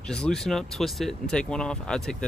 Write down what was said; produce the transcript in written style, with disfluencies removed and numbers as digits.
Just loosen up, twist it, and take one off. I'd take that.